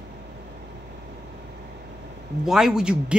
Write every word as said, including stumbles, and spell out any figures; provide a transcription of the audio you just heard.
Why would you give